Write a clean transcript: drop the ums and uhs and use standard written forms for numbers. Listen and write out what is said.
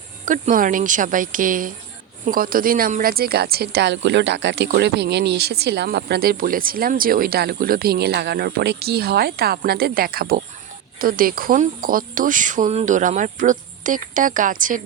Good morning সবাইকে। গতদিন আমরা যে গাছের ডালগুলো ডাকাতি করে ভেঙে নিয়ে এসেছিলাম, আপনাদের বলেছিলাম যে ওই ডালগুলো ভেঙে লাগানোর পরে কি হয় তা আপনাদের দেখাবো। তো দেখুন কত সুন্দর আমার প্রত্যেকটা গাছের।